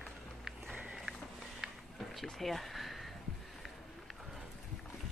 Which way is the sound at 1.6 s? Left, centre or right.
Centre.